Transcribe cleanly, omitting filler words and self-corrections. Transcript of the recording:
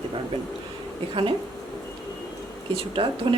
পারবেন। এখানে কিছুটা ধনে।